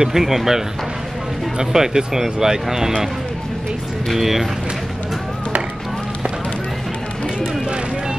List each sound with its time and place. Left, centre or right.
0.0 s speech: centre
1.6 s speech: centre
4.1 s speech: centre